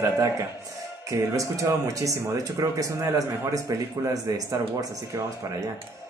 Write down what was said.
Contraataca, que lo he escuchado muchísimo. De hecho, creo que es una de las mejores películas de Star Wars, así que vamos para allá.